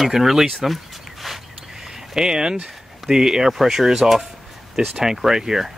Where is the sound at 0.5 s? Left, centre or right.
Centre.